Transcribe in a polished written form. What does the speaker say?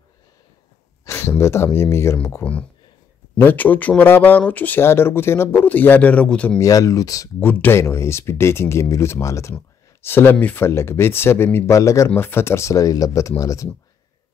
በጣም የሚገርም እኮ ነው። ነጮቹ ምዕራባውያኖቹ ሲያደርጉት የነበሩት እያደረጉትም ያሉት ጉዳይ ነው ይሄ speed dating የሚሉት ማለት ነው። ስለሚፈለግ ቤተሰብ የሚባል ነገር መፈጠር ስለሌለበት ማለት ነው።